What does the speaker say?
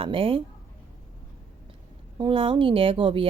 မယ်။ မုန်လာဥနီနဲ့ဂေါ်ဖီ။